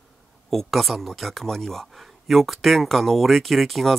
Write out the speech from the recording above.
おっかさんの客間にはよく天下のお歴々が。